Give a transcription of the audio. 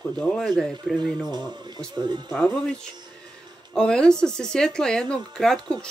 Dole, da je preminuo gospodin Pavlović. Onda sam se sjetila jednog kratkog